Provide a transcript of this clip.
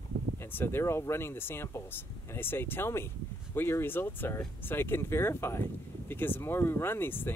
And so they're all running the samples. And I say, tell me what your results are so I can verify, because the more we run these things,